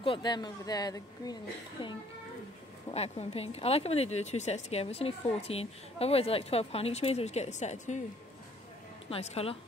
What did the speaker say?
Got them over there, the green and the pink, or aqua and pink. I like it when they do the two sets together. It's only 14. Otherwise, they're like £12 each. May as well just get the set of two. Nice colour.